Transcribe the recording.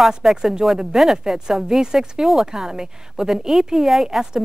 Prospects enjoy the benefits of V6 fuel economy with an EPA estimate.